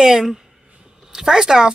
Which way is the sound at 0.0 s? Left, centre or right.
Centre.